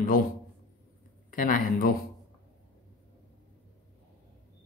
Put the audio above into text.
Vuông, cái này hình vuông.